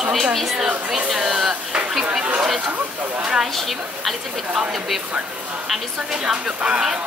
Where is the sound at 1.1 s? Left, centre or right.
Centre.